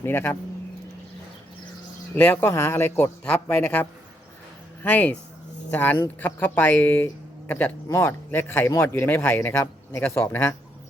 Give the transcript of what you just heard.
นี้นะครับ แล้วก็หาอะไรกดทับไว้นะครับ ให้สารขับเข้าไป กำจัดมอดและไข่มอดอยู่ในไม้ไผ่นะครับ ในกระสอบนะฮะ